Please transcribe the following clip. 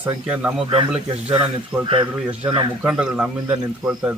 ಸಂಖ್ಯೆ ನಮ್ಮ ಬೆಂಬಲಕ್ಕೆ ಎಷ್ಟು ಜನ ನಿಂತ್ಕೊಳ್ತಾ ಇದ್ರು, ಎಷ್ಟು ಜನ ಮುಖಂಡರುಗಳು ನಮ್ಮಿಂದ ನಿಂತ್ಕೊಳ್ತಾ ಇದ್ರು.